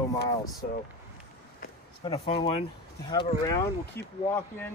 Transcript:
Miles. So it's been a fun one to have around. We'll keep walking.